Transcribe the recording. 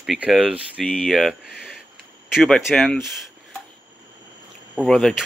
Because the 2x10s, or were they